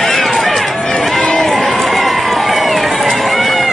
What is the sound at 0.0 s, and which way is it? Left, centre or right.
Run, centre.